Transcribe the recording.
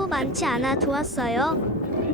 많지 않아 좋았어요.